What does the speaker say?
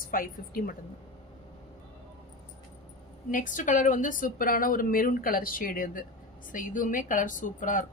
550 மட்டும்தான். Next colour வந்து சூப்பரான ஒரு maroon colour shade இது. ஸோ இதுவுமே கலர் சூப்பராக இருக்கும்.